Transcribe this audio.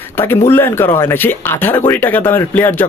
তাকে মূল্যায়ন করা হয় না। সেই 18 কোটি টাকা দামের প্লেয়ার।